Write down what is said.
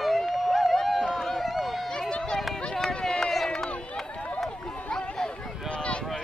Nice playing, Jordan.